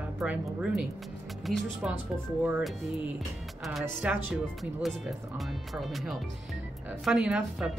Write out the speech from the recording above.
Brian Mulroney. He's responsible for the statue of Queen Elizabeth on Parliament Hill. Funny enough,